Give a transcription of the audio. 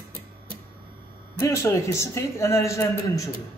Bir sonraki state enerjilendirilmiş oluyor.